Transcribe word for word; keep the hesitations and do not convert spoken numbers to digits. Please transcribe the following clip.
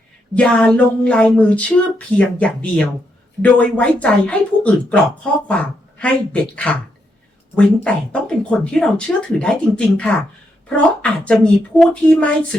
อย่าลงลายมือชื่อเพียงอย่างเดียว โดยไว้ใจให้ผู้อื่นกรอกข้อความให้เด็ดขาด เว้นแต่ต้องเป็นคนที่เราเชื่อถือได้จริง ๆ ค่ะ เพราะอาจจะมีผู้ที่ไม่สุ